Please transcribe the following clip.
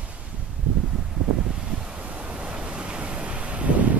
(no speech)